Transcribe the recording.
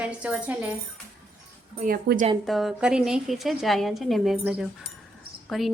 Friends, જો છે ને અહીંયા પૂજા તો કરી નાખી છે. જો અહીંયા છે ને મેં બધું કરી.